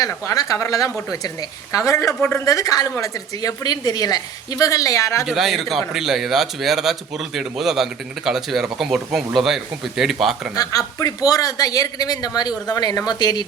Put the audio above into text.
ஆனால் கவரில் தான் போட்டு வச்சிருந்தேன். கவரில் போட்டிருந்தது கால் முளைச்சிருச்சு, எப்படின்னு தெரியல. இவங்களில் யாராவது இங்கதான் இருக்கும். அப்படி இல்லை, ஏதாச்சும் வேற ஏதாச்சும் பொருள் தேடும் போது அதை அங்கிட்டு இங்கிட்டு களைச்சு வேற பக்கம் போட்டிருப்போம், உள்ளதான் இருக்கும். போய் தேடி பாக்குறேன் நான். அப்படி போறது தான். ஏற்கனவே இந்த மாதிரி ஒரு தவணை என்னமோ தேடி.